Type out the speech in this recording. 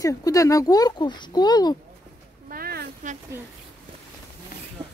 Куда? На горку? В школу? Мам, смотри.